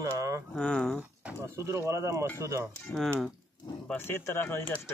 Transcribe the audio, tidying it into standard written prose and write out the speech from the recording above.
ہاں۔ مسعود رو غلط مسعود۔ ہاں۔ بس یہ طرف نہ۔